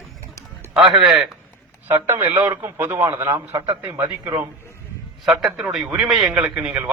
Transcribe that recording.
ஆகவே சட்டம் எல்லோருக்கும் பொதுவானது. நாம் சட்டத்தை மதிக்கிறோம். சட்டத்தினுடைய உரிமை எங்களுக்கு நீங்கள்.